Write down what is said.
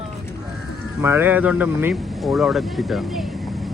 മഴയായതുകൊണ്ട് ഉമ്മയും ഓളും അവിടെ എത്തിട്ടാ.